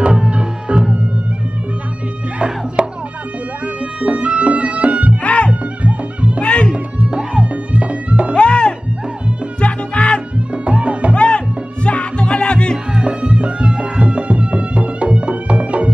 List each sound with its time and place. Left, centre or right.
0.0 s music: right
2.3 s music: right
5.2 s music: left
5.5 s music: right
6.4 s music: left
7.1 s music: centre
7.4 s music: right
8.4 s music: left
10.5 s music: right
11.1 s music: left
12.9 s music: right